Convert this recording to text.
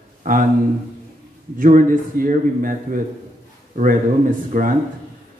And during this year, we met with Redo, Miss Grant.